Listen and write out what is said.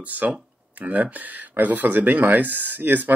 Né? Mas vou fazer bem mais. E esse